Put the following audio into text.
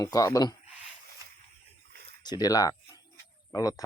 เกาะเบิ่ง สิได้ลากเอารถไถ